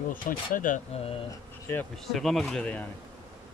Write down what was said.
O son çıtayı da şey yapmış, sırlamak üzere yani.